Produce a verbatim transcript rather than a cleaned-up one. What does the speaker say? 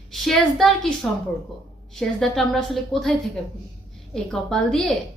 সেজদার কি সম্পর্ক? সেজদাটা আমরা আসলে কোথায় থেকে করি? এই কপাল দিয়ে?